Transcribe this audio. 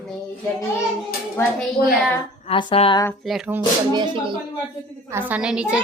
જમી ઊભા થઈ ગયા. આશા પ્લેટફોર્મ ઉપર બેસી ગઈ. આશાને નીચે.